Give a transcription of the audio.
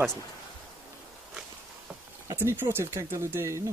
Праздник. Это не против, когда людей, ну,